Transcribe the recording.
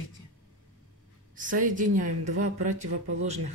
Соединяем два противоположных.